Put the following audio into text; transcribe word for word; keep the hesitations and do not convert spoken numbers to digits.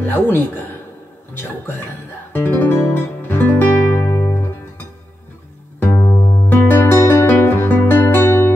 La única Chabuca Granda.